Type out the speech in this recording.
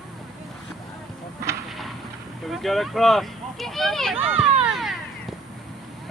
Here we go across. Get in it!